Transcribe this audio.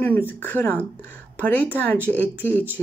Önünüzü kıran, parayı tercih ettiği için.